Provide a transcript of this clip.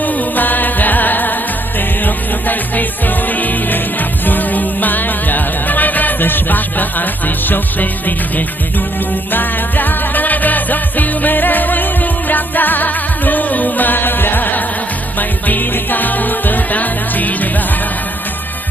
Nu mai vreau, te rog să dai pe sorile, nu mai vreau să-și facă alții joc de mine. Nu mai vreau să fiu mereu în umbra ta. Nu mai vreau, mai bine caută pe altcineva.